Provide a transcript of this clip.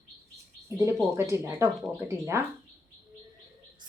ഇതിൽ പോക്കറ്റ് ഇല്ല കേട്ടോ, പോക്കറ്റ് ഇല്ല.